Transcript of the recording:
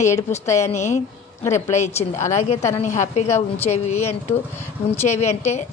ఏడిపిస్తాయని reply ఇచ్చింది. అలాగే తనని హ్యాపీగా ఉంచేవి అంటే.